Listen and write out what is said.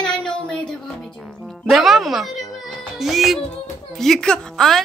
Anne olmaya devam ediyorum. Devam mı? Yıka.